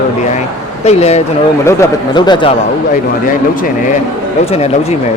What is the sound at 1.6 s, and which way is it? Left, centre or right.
Speech, centre.